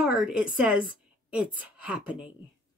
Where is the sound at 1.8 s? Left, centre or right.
Centre.